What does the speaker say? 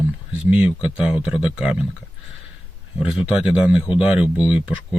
Зміївка та Отрадокам'янка. В результаті даних ударів були пошкоджені.